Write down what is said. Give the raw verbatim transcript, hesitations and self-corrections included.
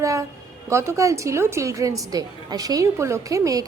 গতকাল ছিল children's day, আর সেই উপলক্ষে মেয়ে।